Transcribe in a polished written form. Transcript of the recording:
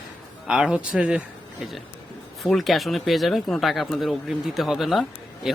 আর হচ্ছে যে এই যে ফুল ক্যাশ অনে পেয়ে যাবেন, কোনো টাকা আপনাদের অগ্রিম দিতে হবে না। এ।